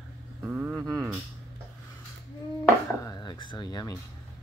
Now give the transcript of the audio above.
Oh, that looks so yummy.